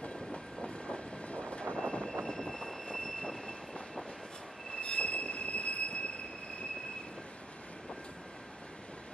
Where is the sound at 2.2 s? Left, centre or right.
Centre.